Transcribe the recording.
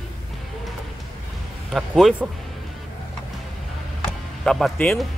A coifa tá batendo.